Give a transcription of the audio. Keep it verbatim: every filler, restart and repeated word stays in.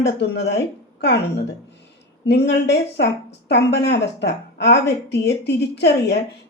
കണ്ടെത്തുന്നതായി കാണുന്നത്. നിങ്ങളുടെ സ്തംഭനാവസ്ഥ ആ വ്യക്തിയെ തിരിച്ചറിയാൻ.